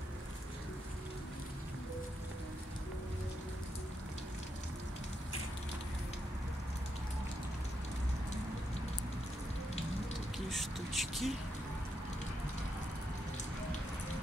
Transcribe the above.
Вот такие штучки.